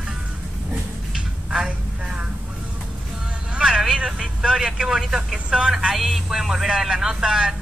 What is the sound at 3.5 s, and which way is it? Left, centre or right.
Vehicle, centre.